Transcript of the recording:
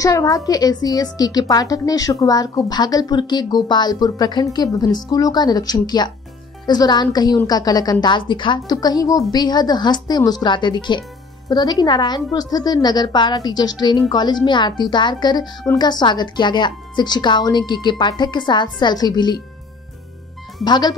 शिक्षा विभाग के ACS के पाठक ने शुक्रवार को भागलपुर के गोपालपुर प्रखंड के विभिन्न स्कूलों का निरीक्षण किया। इस दौरान कहीं उनका कड़क अंदाज दिखा तो कहीं वो बेहद हंसते मुस्कुराते दिखे। बता दें कि नारायणपुर स्थित नगरपाड़ा teachers training college में आरती उतार कर उनका स्वागत किया गया। शिक्षिकाओं ने के पाठक के साथ सेल्फी भी ली। भागलपुर।